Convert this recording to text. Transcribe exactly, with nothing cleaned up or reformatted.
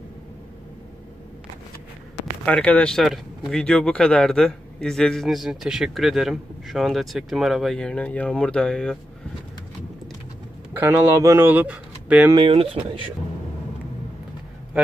Arkadaşlar video bu kadardı. İzlediğiniz için teşekkür ederim. Şu anda çektim araba yerine. Yağmur da yağıyor. Kanala abone olup beğenmeyi unutmayın. Şu.